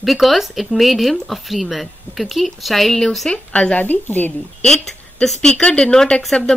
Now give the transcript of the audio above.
Because it made him a free man, क्योंकि child ने उसे आजादी दे दी। Eighth, the speaker did not accept the